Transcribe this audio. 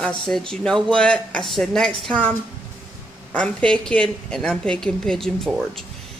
I said, you know what? I said, next time I'm picking, and I'm picking Pigeon Forge.